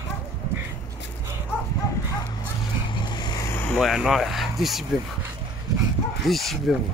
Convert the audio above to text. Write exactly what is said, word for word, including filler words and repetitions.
Moja noga, di si bebo? Di si bebo?